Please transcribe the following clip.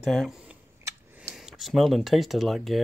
That smelled and tasted like gas.